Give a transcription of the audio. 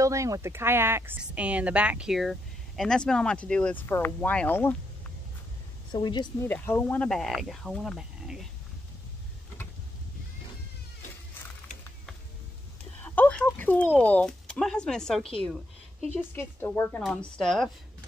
Building with the kayaks and the back here, and that's been on my to-do list for a while. So we just need a hoe and a bag, a hoe and a bag. Oh, how cool. My husband is so cute. He just gets to working on stuff.